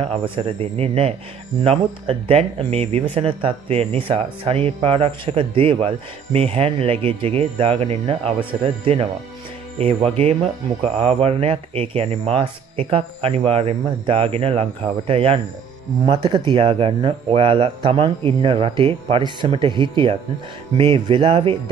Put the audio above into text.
අවසර දෙන්නේ නෑ. නමුත් දැන් මේ විවසන තත්ත්වය නිසා සනීපාරක්ෂක දේවල් මේ හෑන්ඩ් ලැගේජ් එකේ දාගෙන එන්න අවසර දෙනවා. ඒ වගේම මුඛ ආවරණයක්, ඒ කියන්නේ මාස්ක් එකක් අනිවාර්යයෙන්ම දාගෙන ලංකාවට යන්න. මතක තියාගන්න, ඔයාලා තමන් ඉන්න රටේ පරිස්සමට හිටියත් මේ වෙලාවේ.